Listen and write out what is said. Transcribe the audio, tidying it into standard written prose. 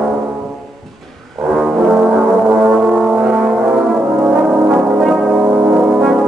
(no speech)